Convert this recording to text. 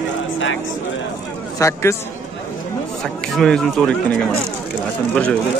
8. 8 million so'm so'rayotgan ekan mana. Ikkalasini bir joyda.